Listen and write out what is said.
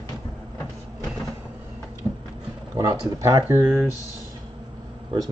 Going out to the Packers. Where's